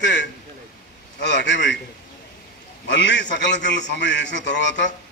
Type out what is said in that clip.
అది అటే పోయి మళ్ళీ సకల జనుల సమ్మె చేసిన తర్వాత.